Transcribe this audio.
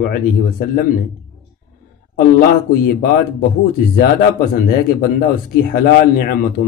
अलैहि वसल्लम ने, अल्लाह को ये बात बहुत ज़्यादा पसंद है कि बंदा उसकी हलाल नियामतों।